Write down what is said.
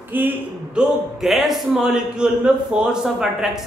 कि दो gas molecule में force of attraction.